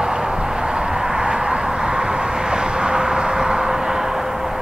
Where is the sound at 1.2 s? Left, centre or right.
Right.